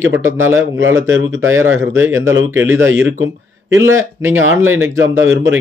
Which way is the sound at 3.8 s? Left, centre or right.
Right.